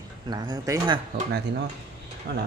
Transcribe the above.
Nặng hơn tí ha. Hộp này thì nó nặng.